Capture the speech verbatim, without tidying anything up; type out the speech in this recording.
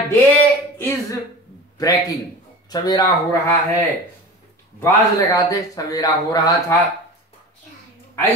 Day is breaking, सवेरा हो रहा है। वाज लगा दे, सवेरा हो रहा था। आई।